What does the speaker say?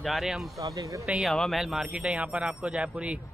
जा रहे हैं हम। तो आप देख सकते हैं ये हवा महल मार्केट है, यहाँ पर आपको जयपुरी।